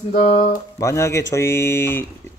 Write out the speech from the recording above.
만약에 저희